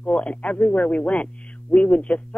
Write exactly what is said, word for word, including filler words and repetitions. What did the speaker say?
And everywhere we went, we would just